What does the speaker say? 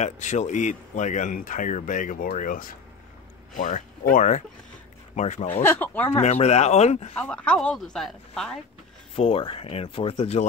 She'll eat like an entire bag of Oreos. Or marshmallows. Or Remember that one? How old was I? Like 5? 4. And 4th of July.